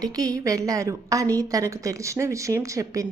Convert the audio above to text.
ఇంటికి వెళ్ళారు అని తనకు తెలిసిన విషయం చెప్పింది.